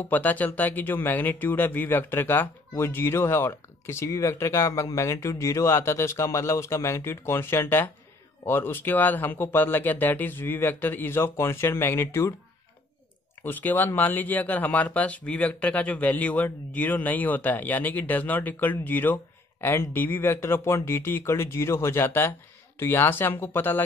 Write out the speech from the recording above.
पता चलता है कि जो मैग्नीट्यूड है v vector का वो जीरो है, और किसी भी वेक्टर का मैग्नीट्यूड जीरो आता है तो इसका मतलब उसका मैग्नीट्यूड कांस्टेंट है। और उसके बाद हमको पता लग गया that is v vector is of constant magnitude। उसके बाद मान लीजिए अगर हमारे पास v vector का जो वैल्यू है जीरो नहीं होता है, यानी कि does not equal to zero and d v vector upon d t equal to zero हो जाता है, तो यहाँ से हमको पता लग।